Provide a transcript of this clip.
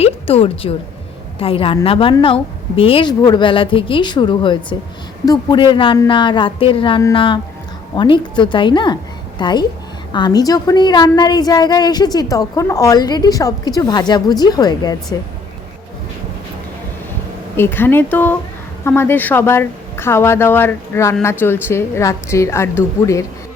তোড়জোড়, তাই রান্না বান্নাও বেশ ভোরবেলা থেকেই শুরু হয়েছে। দুপুরের রান্না, রাতের রান্না অনেক তো, তাই না? তাই আমি যখন এই রান্নার এই জায়গায় এসেছি তখন অলরেডি সব কিছু ভাজাভুজি হয়ে গেছে। এখানে তো আমাদের সবার খাওয়া দাওয়ার রান্না চলছে রাত্রির আর দুপুরের।